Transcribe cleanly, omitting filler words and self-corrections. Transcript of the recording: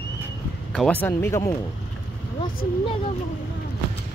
Kawasan Mega Mall. Kawasan Mega Mall.